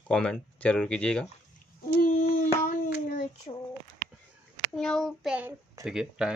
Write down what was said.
Comment जरूर कीजिएगा। देखिए।